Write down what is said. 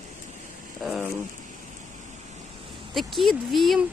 Такі дві.